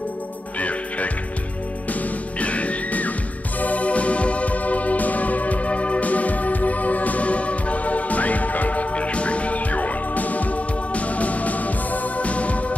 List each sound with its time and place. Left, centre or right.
0.6 s music: left